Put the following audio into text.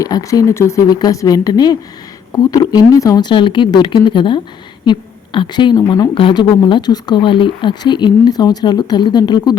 అక్షయ్ను చూసి వికాస్ వెంటనే, కూతురు ఎన్ని సంవత్సరాలకి దొరికింది కదా, ఈ అక్షయ్ను మనం గాజు బొమ్మలా చూసుకోవాలి. అక్షయ్ ఎన్ని సంవత్సరాలు తల్లిదండ్రులకు